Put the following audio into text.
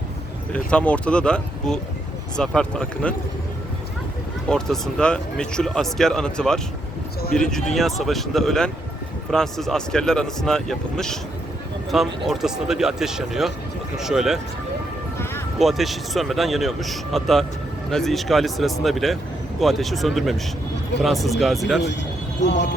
Tam ortada da bu Zafer Tankı'nın ortasında meçhul asker anıtı var. Birinci Dünya Savaşı'nda ölen Fransız askerler anısına yapılmış. Tam ortasında da bir ateş yanıyor. Bakın şöyle. Bu ateş hiç sönmeden yanıyormuş. Hatta Nazi işgali sırasında bile bu ateşi söndürmemiş Fransız gaziler.